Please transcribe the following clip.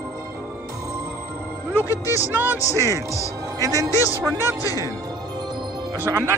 Look at this nonsense. And then this for nothing. So I'm not